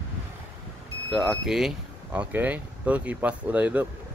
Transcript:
Ke aki. Oke, tuh kipas udah hidup.